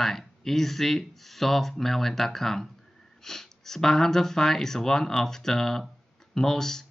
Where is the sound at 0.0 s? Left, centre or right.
Centre.